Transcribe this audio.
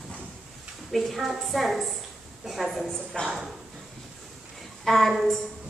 We can't sense the presence of God. And